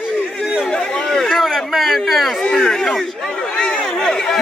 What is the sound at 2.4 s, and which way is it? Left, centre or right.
Speech, centre.